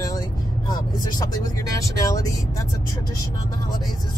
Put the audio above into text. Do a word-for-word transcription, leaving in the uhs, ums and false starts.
Um, is there something with your nationality that's a tradition on the holidays? Is